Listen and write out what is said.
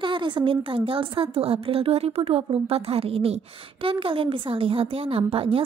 Hari Senin tanggal 1 April 2024 hari ini. Dan kalian bisa lihat ya, nampaknya